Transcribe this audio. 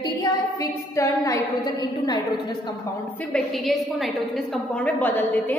Bacteria fix turn nitrogen into nitrogenous compound. फिर bacteria इसको nitrogenous compound में बदल देते हैं।